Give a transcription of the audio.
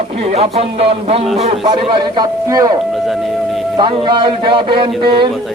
আপনজন, বন্ধু, পারিবারিক আত্মীয়, আমরা জানি উনি টাঙ্গাইল জেলা বিএনপির।